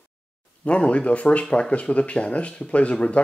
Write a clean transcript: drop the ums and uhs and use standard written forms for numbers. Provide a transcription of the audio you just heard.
Normally, they'll first practice with a pianist who plays a